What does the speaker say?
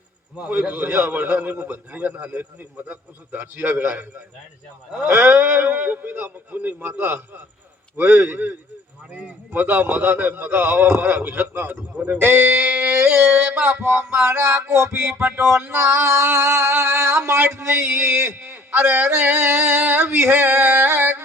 કોઈ ગોરિયા વળાની હું બંધણિયાના લેખની મદા કુસુ ધારસિયા વેળાએ. એ હું ગોપીના મખુની માતા વય મદા મદા ને મદા આવા મારા વિહતના. એ બાપો મારા ગોપી પટોલના માટની, અરે રે વિહે.